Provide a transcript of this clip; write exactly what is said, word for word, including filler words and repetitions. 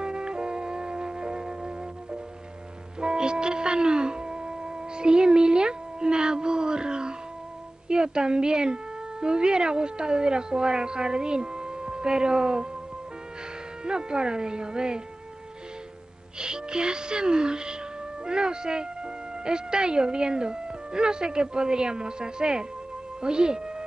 Estefano. ¿Sí, Emilia? Me aburro. Yo también. Me hubiera gustado ir a jugar al jardín, pero no para de llover. ¿Y qué hacemos? No sé. Está lloviendo. No sé qué podríamos hacer. Oye,